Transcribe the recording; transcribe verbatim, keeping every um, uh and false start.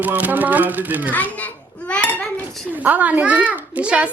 Tamam. Kıvamına geldi Demir. Anne ver ben açayım. Al anneciğim. Nişasta.